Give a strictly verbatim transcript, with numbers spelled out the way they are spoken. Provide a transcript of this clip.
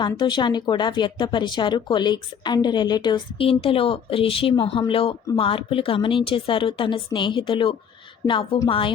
సంతోషాన్ని కూడా వ్యక్తపరిచారు colleagues and relatives. ఇంతలో రిషి మొహంలో మార్పులు గమనించేశారు తన స్నేహితులు. నవ్వు మాయం.